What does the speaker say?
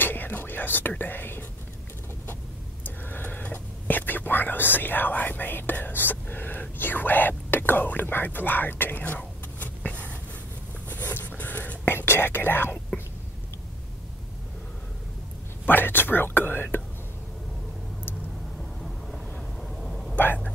Channel yesterday. If you want to see how I made this, you have to go to my vlog channel and check it out. But it's real good. But.